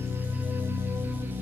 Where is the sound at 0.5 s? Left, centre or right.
Right.